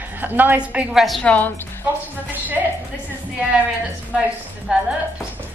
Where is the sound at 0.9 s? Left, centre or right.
Centre.